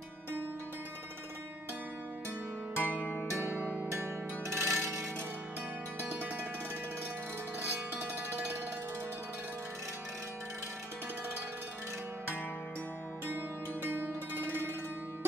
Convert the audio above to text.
(no speech)